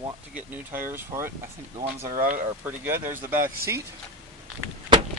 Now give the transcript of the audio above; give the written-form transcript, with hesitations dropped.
Want to get new tires for it. I think the ones that are on it are pretty good. There's the back seat.